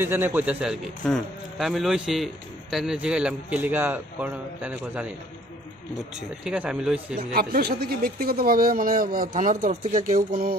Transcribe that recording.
জনে কইতাছে আর কি। তাই আমি লইছি, তাই জিগাইলাম কেলিগা কোন, তাই জানি না। বুঝছি। ঠিক আছে, আমি লইছি, আমি যাইতেছি। আপনার সাথে কি ব্যক্তিগতভাবে মানে থানার তরফ থেকে কেউ কোনো